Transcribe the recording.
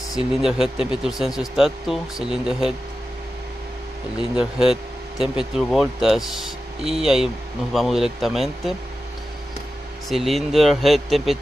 Cylinder head temperature sensor status, cylinder head temperature voltage, y ahí nos vamos directamente. Cylinder head temperature.